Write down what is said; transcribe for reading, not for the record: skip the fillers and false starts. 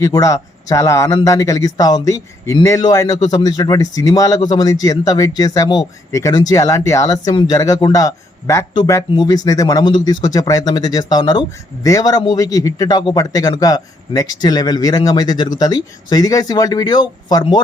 కూడా చాలా ఆనందాన్ని కలిగిస్తూ ఉంది. ఇన్నేళ్ళు ఆయనకు సంబంధించినటువంటి సినిమాలకు సంబంధించి ఎంత వెయిట్ చేశామో, ఇక నుంచి అలాంటి ఆలస్యం జరగకుండా back to back movies అయితే మన ముందుకు తీసుకొచ్చే ప్రయత్నం అయితే చేస్తా ఉన్నారు. దేవర మూవీకి హిట్ టాక్ పడితే కనుక నెక్స్ట్ లెవెల్ వీరంగం అయితే జరుగుతుంది. సో ఇది గైస్ ఇవాళ video. For more.